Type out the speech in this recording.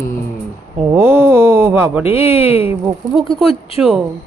ও বাবারে, বকু বকি করছো।